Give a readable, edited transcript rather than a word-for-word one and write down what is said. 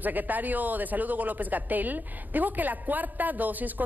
Secretario de Salud Hugo López-Gatell dijo que la cuarta dosis.